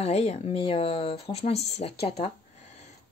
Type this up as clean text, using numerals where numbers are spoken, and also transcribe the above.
Pareil, mais franchement ici c'est la cata.